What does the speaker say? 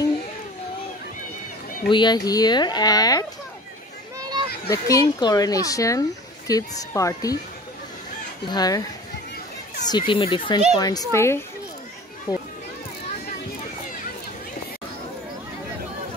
We are here at the King Coronation Kids Party. Her city में different points पे।